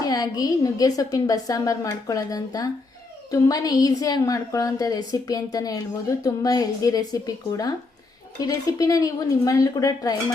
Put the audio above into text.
ಆಗಿ ನುಗ್ಗೆ ಸೊಪ್ಪಿನ ಬಸ್ಸಾಂಬಾರು ಮಾಡ್ಕೊಳ್ಳೋದಂತ ತುಂಬಾ ಈಸಿಯಾಗಿ ಮಾಡ್ಕೊಳ್ಳೋವಂಥ ರೆಸಿಪಿ ಅಂತಲೇ ಹೇಳ್ಬೋದು. ತುಂಬ ಹೆಲ್ದಿ ರೆಸಿಪಿ ಕೂಡ. ಈ ರೆಸಿಪಿನ ನೀವು ನಿಮ್ಮನೇಲಿ ಕೂಡ ಟ್ರೈ.